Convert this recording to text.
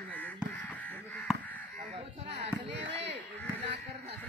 वो छोरा हंस ले वे, मजाक कर हंस।